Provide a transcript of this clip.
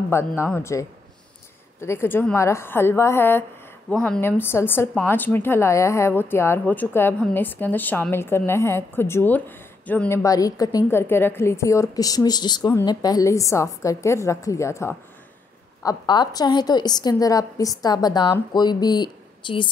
बंद ना हो जाए। तो देखिए जो हमारा हलवा है वो हमने मुसलसल 5 मिनट हिलाया है, वो तैयार हो चुका है। अब हमने इसके अंदर शामिल करना है खजूर जो हमने बारीक कटिंग करके रख ली थी, और किशमिश जिसको हमने पहले ही साफ़ करके रख लिया था। अब आप चाहें तो इसके अंदर आप पिस्ता, बादाम कोई भी चीज़।